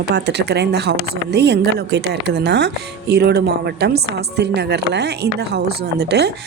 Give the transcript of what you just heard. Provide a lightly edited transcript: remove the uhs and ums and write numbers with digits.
பார்த்துட்ருக்கிற இந்த ஹவுஸ் வந்து எங்கே லொக்கேட்டாக இருக்குதுன்னா ஈரோடு மாவட்டம் சாஸ்திரி நகரில் இந்த ஹவுஸ் வந்துட்டு.